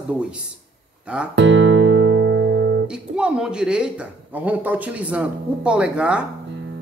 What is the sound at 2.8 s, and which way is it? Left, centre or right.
Speech, centre.